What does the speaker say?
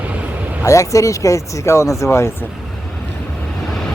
А як ця річка, цікаво, називається?